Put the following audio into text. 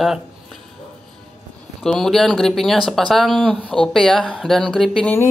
Kemudian gripinnya sepasang OP ya, dan gripin ini